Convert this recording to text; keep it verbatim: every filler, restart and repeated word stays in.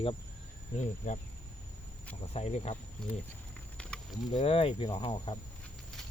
ครับ นี่ครับ เราก็ใส่เลยครับ นี่ ผมเลยพี่น้องเฮาครับ